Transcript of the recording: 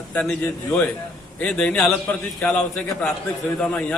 અત્યારની જે જોઈએ એ દયનીય હાલત પરથી જ ખ્યાલ આવશે કે પ્રાથમિક સુવિધાનો અહીંયા.